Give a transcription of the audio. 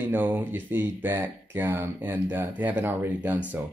Me know your feedback, and if you haven't already done so.